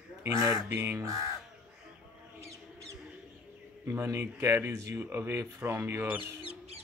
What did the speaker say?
inner being. Money carries you away from your